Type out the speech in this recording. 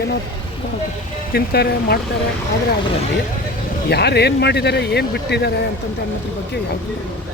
ಏನೋ ತಿಂತಾರೆ, ಮಾಡ್ತಾರೆ. ಆದರೆ ಅದರಲ್ಲಿ ಯಾರು ಏನು ಮಾಡಿದ್ದಾರೆ, ಏನು ಬಿಟ್ಟಿದ್ದಾರೆ ಅಂತಂತ ಅನ್ನೋದ್ರ ಬಗ್ಗೆ ಯಾವುದು.